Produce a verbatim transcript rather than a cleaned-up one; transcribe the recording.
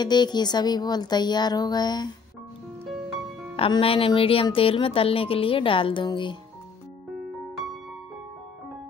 देखिए सभी बॉल तैयार हो गए हैं। अब मैं इन्हें मीडियम तेल में तलने के लिए डाल दूंगी।